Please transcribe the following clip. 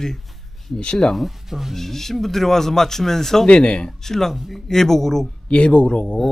신랑. 신부들이 와서 맞추면서 네네. 신랑 예복으로. 예복으로.